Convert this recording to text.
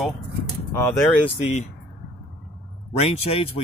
There is the Rainshades. We